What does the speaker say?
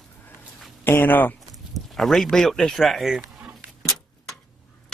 And I rebuilt this right here.